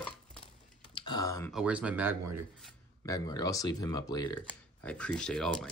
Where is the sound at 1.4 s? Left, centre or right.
Centre.